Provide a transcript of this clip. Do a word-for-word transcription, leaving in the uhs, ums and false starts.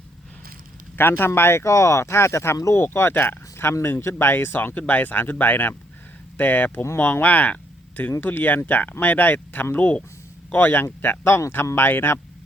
การทำใบก็ถ้าจะทำลูกก็จะทำหนึ่งชุดใบสองชุดใบสามชุดใบนะครับ แต่ผมมองว่าถึงทุเรียนจะไม่ได้ทำลูก ก็ยังจะต้องทำใบนะครับ